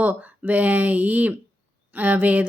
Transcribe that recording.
ഈ വേദ.